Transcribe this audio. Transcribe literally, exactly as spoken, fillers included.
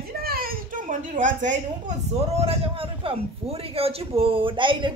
Tombondirwadza ini, umbozorora chamwari pamvuri ka uchimbodai.